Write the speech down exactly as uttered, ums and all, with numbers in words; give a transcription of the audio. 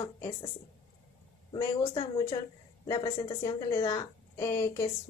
Es así. Me gusta mucho la presentación que le da, eh, que es.